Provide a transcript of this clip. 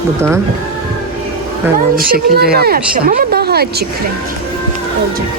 Bu da bu şekilde yapmışlar. Yapacağım ama daha açık renk olacak.